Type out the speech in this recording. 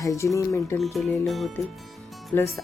हायजीनही maintain केलेले होते, plus.